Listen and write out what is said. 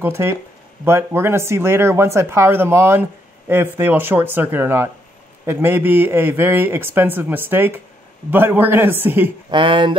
tape, but we're gonna see later once I power them on if they will short circuit or not. It may be a very expensive mistake, but we're gonna see. And